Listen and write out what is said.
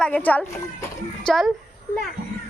আগে চল চল। না।